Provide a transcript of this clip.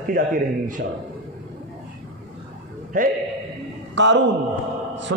की जाती रहेंगी इंशाअल्लाह। है कारून।